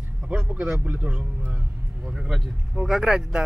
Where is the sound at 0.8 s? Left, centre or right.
Right.